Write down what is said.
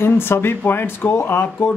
इन सभी पॉइंट्स को आपको